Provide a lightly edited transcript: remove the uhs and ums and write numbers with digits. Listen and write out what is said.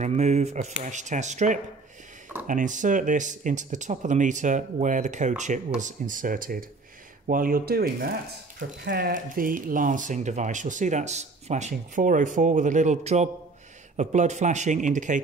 Remove a fresh test strip and insert this into the top of the meter where the Codechip was inserted. While you're doing that, prepare the lancing device. You'll see that's flashing 404 with a little drop of blood flashing, indicating